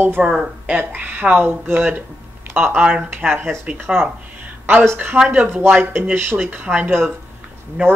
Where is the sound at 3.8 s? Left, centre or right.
Right.